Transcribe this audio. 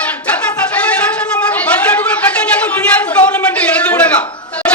గత సర్పంచ్ మాకు బడ్జెట్ కూడా పెట్టలేదు టీఆర్ఎస్ గవర్నమెంట్ ఎది కూడా.